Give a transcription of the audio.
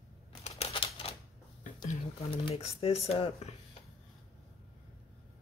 We're going to mix this up.